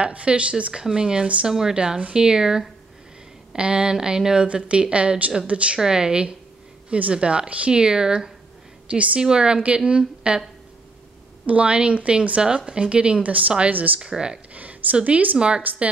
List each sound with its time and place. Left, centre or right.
0.0 s a woman's voice: right
5.8 s a woman's voice: centre
11.4 s a woman's voice: right
14.0 s speech: centre
14.5 s a sound: right
15.0 s a woman's voice: right
15.6 s a woman's voice: right